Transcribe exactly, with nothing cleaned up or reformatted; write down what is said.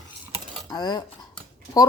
அது.